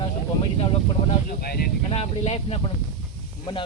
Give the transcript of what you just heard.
કોમેડીના vlog પણ બનાવશું અને આપણી લાઈફના પણ બનાવશું.